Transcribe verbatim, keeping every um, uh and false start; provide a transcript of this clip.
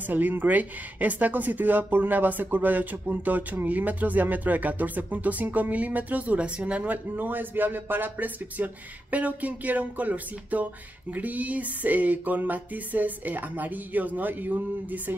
Celine Grey. Está constituida por una base curva de ocho punto ocho milímetros, diámetro de catorce punto cinco milímetros, duración anual, no es viable para prescripción, pero quien quiera un colorcito gris eh, con matices eh, amarillos, ¿no? Y un diseño